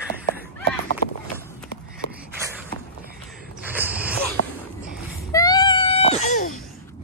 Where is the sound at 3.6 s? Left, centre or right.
Centre.